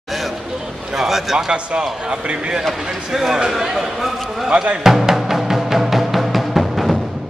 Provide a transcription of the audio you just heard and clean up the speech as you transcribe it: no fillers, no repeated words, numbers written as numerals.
Ó, marcação, a primeira e segunda. Faz aí.